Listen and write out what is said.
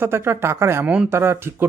অর্থাৎ একটা টাকার অ্যামাউন্ট তারা ঠিক।